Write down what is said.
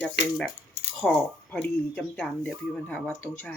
จะเป็นแบบขอบพอดีจำๆเดี๋ยวพี่วันทาวัดตรงชาย